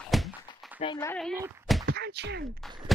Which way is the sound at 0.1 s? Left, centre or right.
Centre.